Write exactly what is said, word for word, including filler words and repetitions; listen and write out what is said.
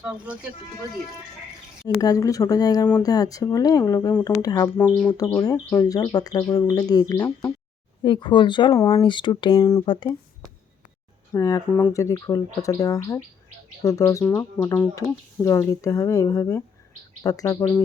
সবগুলোতে একটু একটু করে দিয়ে দেবো। এই গাছগুলি ছোটো জায়গার মধ্যে আছে বলে এগুলোকে মোটামুটি হাফ মগ মতো করে খোল জল পাতলা করে গুলে দিয়ে দিলাম। এই খোল জল one is to ten অনুপাতে, মানে এক মগ যদি খোল পচা দেওয়া হয় তো দশ মগ মোটামুটি জল দিতে হবে। এইভাবে পাতলা করে।